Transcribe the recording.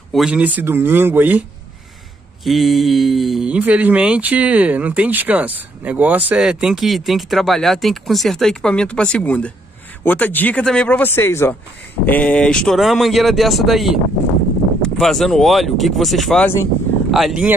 Hoje nesse domingo aí, que infelizmente não tem descanso. O negócio é tem que trabalhar, tem que consertar equipamento para segunda. Outra dica também para vocês, ó. Estourando a mangueira dessa daí, vazando óleo, o que que vocês fazem? A linha.